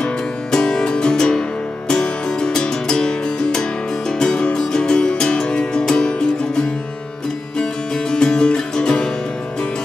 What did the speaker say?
(no speech)